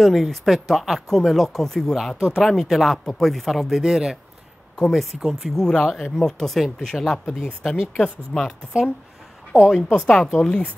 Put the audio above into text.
Rispetto a come l'ho configurato tramite l'app, poi vi farò vedere come si configura, è molto semplice l'app di Instamic su smartphone. Ho impostato